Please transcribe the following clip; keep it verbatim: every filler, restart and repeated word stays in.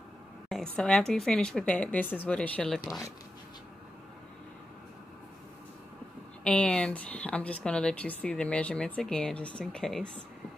Okay, so after you finish with that, this is what it should look like. And I'm just gonna let you see the measurements again, just in case.